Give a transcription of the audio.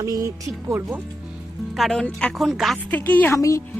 আমি ঠিক করব, কারণ এখন গাছ থেকেই আমি